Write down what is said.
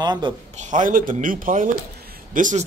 Honda Pilot, the new Pilot. This is